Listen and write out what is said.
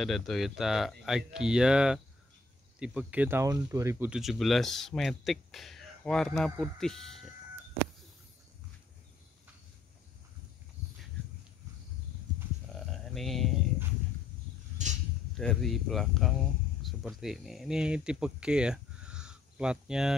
Ada Toyota Agya tipe G tahun 2017 Matic warna putih. Nah, ini dari belakang seperti ini. Ini tipe G ya. Platnya